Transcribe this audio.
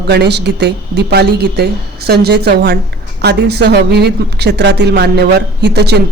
गणेश गीते, दीपाली गीते, संजय चव्हाण आदींसह विविध क्षेत्रातील मान्यवर, हितचिंतक.